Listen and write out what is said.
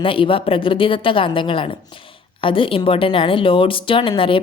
ഇവ പ്രകൃതിദത്ത കാന്തങ്ങളാണ്. അത് ഇമ്പോർട്ടന്റ് ആണ്. Load stone.